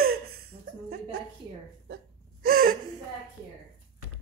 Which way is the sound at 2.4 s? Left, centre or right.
Right.